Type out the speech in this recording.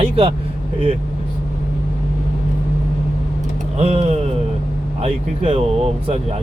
나이가 예. 아이 그러니까요, 목사님.